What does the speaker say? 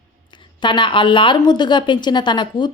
తన అల్లారు ముద్దుగా పెంచిన తన కూతురు.